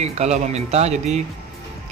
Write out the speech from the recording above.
Kalau meminta jadi.